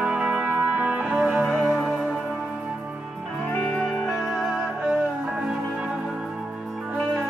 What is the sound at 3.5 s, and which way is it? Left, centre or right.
Music, left.